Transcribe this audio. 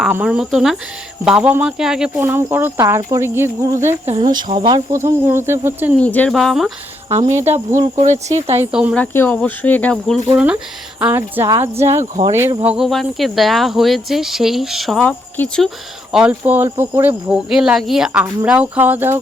আমার মতো না, বাবা মাকে আগে প্রণাম করো, তারপরে গিয়ে গুরুদেব। কেন সবার প্রথম গুরুদেব হচ্ছে নিজের বাবা মা। আমি এটা ভুল করেছি, তাই তোমরা কেউ অবশ্যই এটা ভুল করো না। আর যা যা ঘরের ভগবানকে দেয়া হয়েছে সেই সব কিছু অল্প অল্প করে ভোগে লাগিয়ে আমরাও খাওয়া দাওয়া।